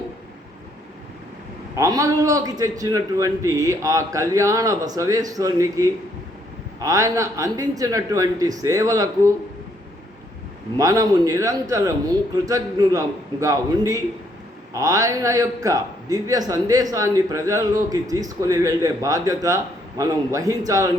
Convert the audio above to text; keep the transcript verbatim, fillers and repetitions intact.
అమలులోకి తెచ్చినటువంటి ఆ కళ్యాణ బసవేశ్వరునికి, ఆయన అందించినటువంటి సేవలకు మనము నిరంతరము కృతజ్ఞులంగా ఉండి ఆయన యొక్క దివ్య సందేశాన్ని ప్రజల్లోకి తీసుకొని వెళ్ళే బాధ్యత మనం వహించాలని.